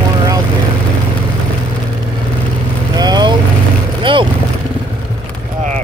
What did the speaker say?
Corner out there. No. No.